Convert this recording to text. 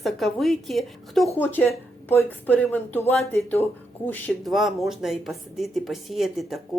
Соковиті. Хто хоче поекспериментувати, то кущик два можна і посадити, посіяти такого.